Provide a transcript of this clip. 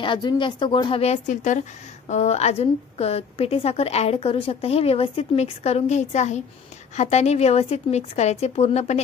अजून जास्त गोड हवे असतील तर अजून पिठी साखर ॲड करू शकता. हे व्यवस्थित मिक्स करून घ्यायचं आहे. हाताने व्यवस्थित मिक्स करायचे, पूर्णपणे.